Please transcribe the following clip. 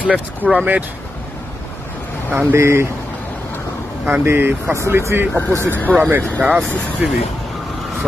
Left Kuramed and the facility opposite Kuramed that has CCTV. So